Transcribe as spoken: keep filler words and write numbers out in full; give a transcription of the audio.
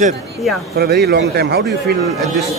Yeah. For a very long time. How do you feel at this?